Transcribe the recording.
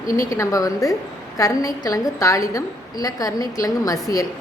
இன்றைக்கி நம்ம வந்து கருணைக்கிழங்கு தாளிதம் இல்லை கருணைக்கிழங்கு மசியல்.